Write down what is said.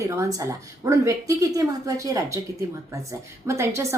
निर्माण झाला. म्हणून व्यक्ती किती महत्वाची, राज्य किती महत्वाचं आहे. मग त्यांच्या.